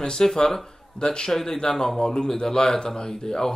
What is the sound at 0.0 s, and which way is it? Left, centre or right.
Speech, centre.